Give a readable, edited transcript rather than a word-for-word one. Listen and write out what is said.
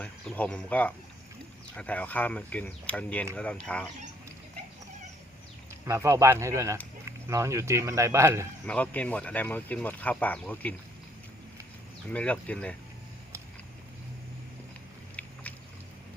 ผมก็ อาศัยเอาข้าวมากินตอนเย็นก็ตอนเช้า มาเฝ้าบ้านให้ด้วยนะ นอนอยู่ตีนบันไดบ้านเลย มันก็กินหมดอะไรมันก็กินหมดข้าวป่ามันก็กิน มันไม่เลือกกินเลย